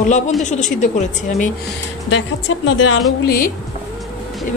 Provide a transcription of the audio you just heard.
লবণ দিয়ে শুধু সিদ্ধ করেছি। আমি দেখাচ্ছি আপনাদের আলুগুলি।